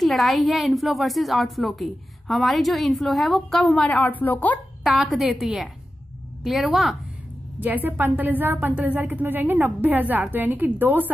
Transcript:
लड़ाई है inflow versus outflow की। हमारी जो इनफ्लो है वो कब हमारे आउटफ्लो को टाक देती है। क्लियर हुआ? जैसे 45,000 और 45,000 कितने हो जाएंगे? 90,000। तो यानी कि 2 साल।